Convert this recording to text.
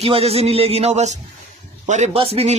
की वजह से नहीं लेगी ना वो बस, पर ये बस भी नहीं।